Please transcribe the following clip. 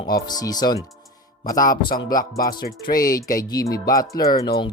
Off-season. Matapos ang blockbuster trade kay Jimmy Butler noong